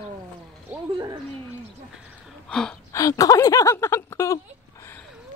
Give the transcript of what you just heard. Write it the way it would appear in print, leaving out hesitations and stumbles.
어이구 잘하네. 건이야, 갖고.